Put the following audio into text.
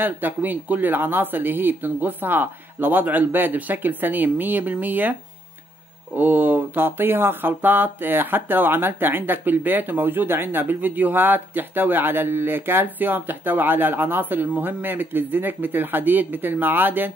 تكوين كل العناصر اللي هي بتنقصها لوضع البيض بشكل سليم 100%، وتعطيها خلطات حتى لو عملتها عندك بالبيت وموجودة عندنا بالفيديوهات، بتحتوي على الكالسيوم، بتحتوي على العناصر المهمة مثل الزنك، مثل الحديد، مثل المعادن.